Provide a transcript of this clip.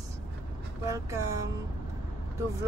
Welcome to